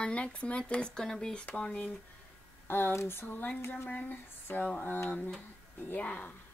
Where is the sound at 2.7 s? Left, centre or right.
Left.